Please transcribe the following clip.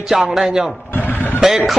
ចង់ដែរញោម។ ពេល